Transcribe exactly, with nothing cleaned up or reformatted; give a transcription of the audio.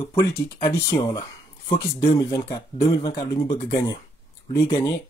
Politique addition la. Focus deux mille vingt-quatre, deux mille vingt-quatre lu ñu bëgg gagner, luy gagner.